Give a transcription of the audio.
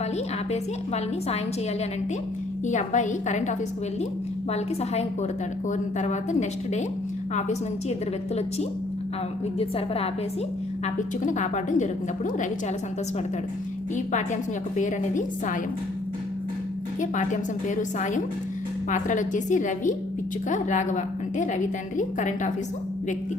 ఆపేసి వాళ్ళని సాయం చేయాలి అని అంటే ఈ అబ్బాయి కరెంట్ ఆఫీస్కి వెళ్ళి వాళ్ళకి సహాయం కోరుతాడు. కోరిన తర్వాత next day office నుంచి ఇద్దరు వ్యక్తులు వచ్చి విద్యుత్ సరఫరా ఆపేసి ఆ పిచ్చుకని కాపాడడం జరుగుతుంది. అప్పుడు రవి చాలా సంతోషపడతాడు. ఈ పాఠ్యాంశం యొక్క పేరు అనేది సాయం. ఓకే, పాఠ్యాంశం పేరు సాయం. పాత్రలు వచ్చేసి రవి, పిచ్చుక, రాఘవ. అంటే రవి తండ్రి, కరెంట్ ఆఫీసు వ్యక్తి.